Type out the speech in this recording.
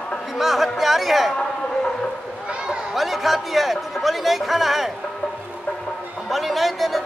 कि माँ हत्यारी है, बलि खाती है, तुमको बलि नहीं खाना है, हम बलि नहीं देने।